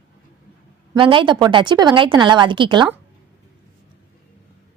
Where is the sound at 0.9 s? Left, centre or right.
Centre.